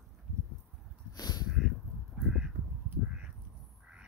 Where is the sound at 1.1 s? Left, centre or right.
Left.